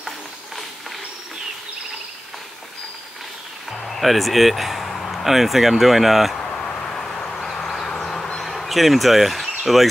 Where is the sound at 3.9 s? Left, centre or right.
Centre.